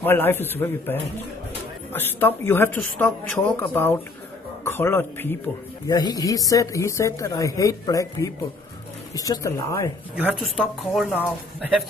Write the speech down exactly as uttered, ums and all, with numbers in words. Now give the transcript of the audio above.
My life is very bad. I stop. You have to stop talk about colored people. Yeah, he, he said he said that I hate black people. It's just a lie. You have to stop call now. I have.